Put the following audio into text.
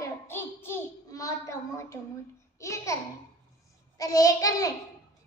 ची ची मोटो मोटो मोटो ये करना, पहले ये करने।